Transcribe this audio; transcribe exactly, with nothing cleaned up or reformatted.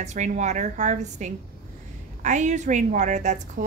Rainwater harvesting. I use rainwater that's collected.